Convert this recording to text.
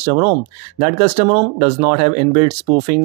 ROM. That custom ROM does not have inbuilt spoofing.